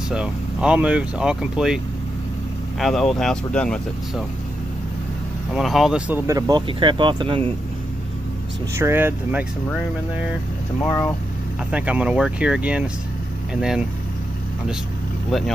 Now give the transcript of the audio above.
So all moved, all complete out of the old house. We're done with it. So I'm gonna haul this little bit of bulky crap off and then some shred to make some room in there. And tomorrow I think I'm gonna work here again, and then I'm just letting y'all.